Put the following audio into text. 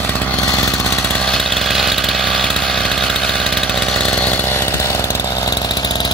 (no speech)